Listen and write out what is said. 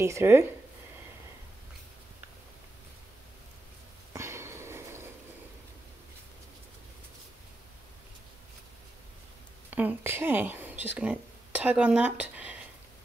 Through. Okay, just going to tug on that.